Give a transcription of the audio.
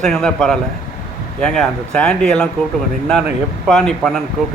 தான் பரவாயில்ல. ஏங்க அந்த சாண்டியெல்லாம் கூப்பிட்டு கொஞ்சம் என்னான்னு எப்பா நீ பண்ணன்னு கூப்பிட்டு.